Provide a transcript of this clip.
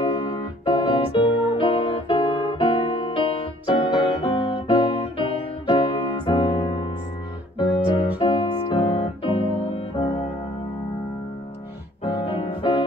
For there's no other way to be happy in Jesus but to trust and obey. Then in